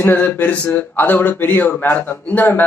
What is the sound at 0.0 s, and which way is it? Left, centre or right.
Speech, left.